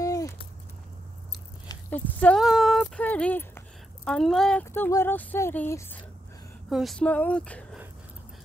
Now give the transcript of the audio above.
It's so pretty, unlike the little cities who smoke.